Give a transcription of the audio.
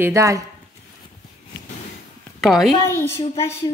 Dai. Poi? Poi Chupa.